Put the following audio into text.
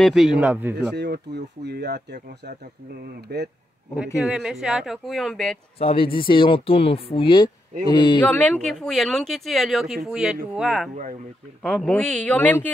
Men peyi n ap viv la. E se yon tou yo fouye atè konsa tankou yon bèt. Yo antere mesye a tankou yon bèt. Sa vle di se yon tou nou fouye. Yo menm ki fouye l, moun ki tiye l yo ki fouye tou a. Ah bon? Wi, yo menm ki.